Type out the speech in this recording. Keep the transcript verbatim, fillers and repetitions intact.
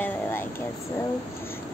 Really like it. So.